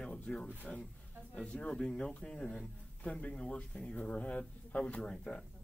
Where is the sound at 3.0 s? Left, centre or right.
Left.